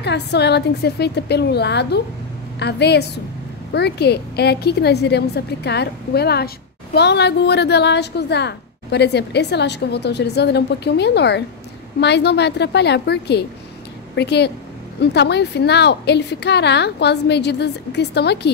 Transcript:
A marcação ela tem que ser feita pelo lado avesso, porque é aqui que nós iremos aplicar o elástico. Qual largura do elástico usar? Por exemplo, esse elástico que eu vou estar utilizando ele é um pouquinho menor, mas não vai atrapalhar. Por quê? Porque no tamanho final ele ficará com as medidas que estão aqui.